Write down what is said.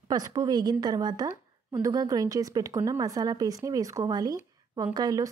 పసుపు వేగిన తర్వాత ముందుగా గ్రైండ్ చేసి పెట్టుకున్న మసాలా పేస్ట్ని వేసుకోవాలి. వంకాయల్లో